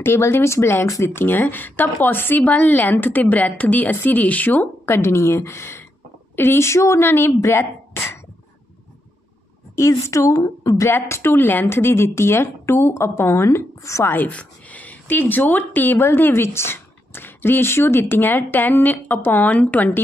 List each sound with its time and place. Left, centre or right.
0.0 s speech: left
4.8 s speech: left
9.8 s a woman's voice: left
10.3 s a woman's voice: left
11.1 s speech: left
11.4 s speech: left
14.1 s speech: left